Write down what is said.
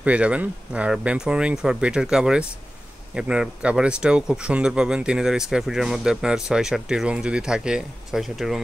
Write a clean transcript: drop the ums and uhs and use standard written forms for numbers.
পেয়ে যাবেন। আর beamforming for better coverage, আপনার কাভারেজটাও খুব সুন্দর পাবেন। 3000 স্কোয়ার ফিটের মধ্যে আপনার 6-7টি রুম যদি থাকে, 6-7টি রুম।